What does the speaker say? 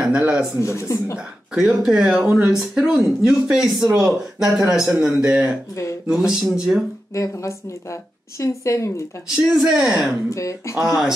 안 날아갔으면 좋겠습니다. 그 옆에 오늘 새로운 뉴페이스로 나타나셨는데 네, 누구신지요? 네, 반갑습니다. 신쌤입니다. 신쌤! 네. 아,